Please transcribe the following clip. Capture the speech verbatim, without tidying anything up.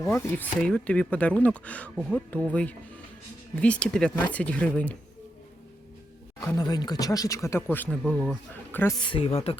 І все, і от тобі подарунок готовий. двісті дев'ятнадцять гривень. Така новенька чашечка також не було. Красива, така.